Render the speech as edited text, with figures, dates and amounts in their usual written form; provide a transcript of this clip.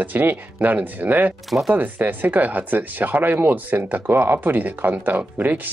形になるんですよね。またですね、世界初支払いモード選択はアプリで簡単、フレキ。